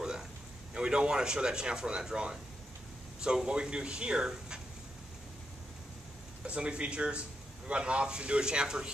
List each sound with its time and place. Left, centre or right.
0.7 s a man's voice: centre
6.4 s a man's voice: centre